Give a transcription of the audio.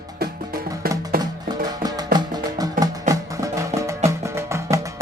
(no speech)